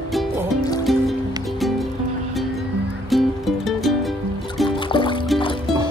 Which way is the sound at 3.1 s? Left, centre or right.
Centre.